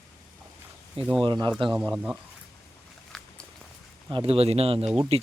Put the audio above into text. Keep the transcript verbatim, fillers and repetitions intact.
இதுவும் ஒரு நார்த்தங்காய் மரம் தான். அடுத்து பார்த்திங்கன்னா அந்த ஊட்டி.